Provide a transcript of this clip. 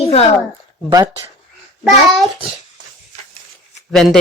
But But when they